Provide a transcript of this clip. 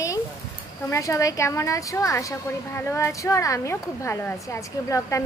তোমরা সবাই কেমন আছো? আশা করি ভালো আছো, আর আমিও খুব ভালো আছি। আজকে ব্লগটা আমি